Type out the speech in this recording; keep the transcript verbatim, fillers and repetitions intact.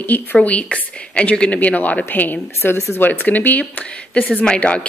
Eat for weeks and you're gonna be in a lot of pain. So this is what it's gonna be. This is my dog.